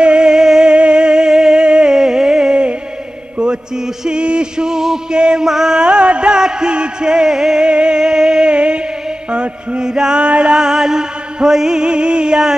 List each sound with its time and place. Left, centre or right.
0.0 s music: right
3.3 s mantra: right
3.8 s mantra: centre
4.2 s music: right